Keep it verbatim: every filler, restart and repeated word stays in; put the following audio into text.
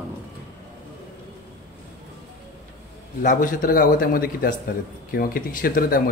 लाभक्षेत्र गावं त्यामध्ये किती असणार आहेत किंवा किती क्षेत्र त्यामध्ये?